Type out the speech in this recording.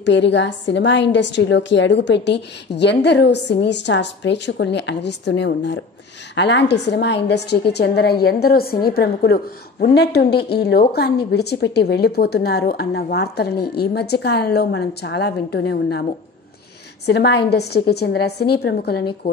పేరుగా సినిమా ఇండస్ట్రీలోకి అడుగుపెట్టి ఎందరో సినీ స్టార్స్ ప్రేక్షకుల్ని అలరిస్తూనే ఉన్నారు. అలాంటి సినిమా ఇండస్ట్రీకి చెందిన ఎందరో సినీ ప్రముఖులు ఉన్నట్టుండి ఈ లోకాన్ని విడిచిపెట్టి వెళ్ళిపోతున్నారు అన్న వార్తలని ఈ మధ్యకాలంలో మనం చాలా వింటూనే ఉన్నాము. సినిమా ఇండస్ట్రీకి చెందిన సినీ ప్రముఖులని.